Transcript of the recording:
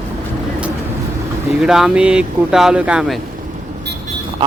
इकडं आम्ही कुठं आलो काय माहीत.